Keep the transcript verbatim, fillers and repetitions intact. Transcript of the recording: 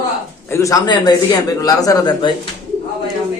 একটু সামনে আন ভাই, এদিকে আন ভাই, একটু লাড়া চাড়া দেন ভাই। হ্যাঁ ভাই, আপনি।